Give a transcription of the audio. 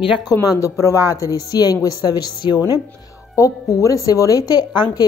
Mi raccomando, provateli sia in questa versione oppure, se volete, anche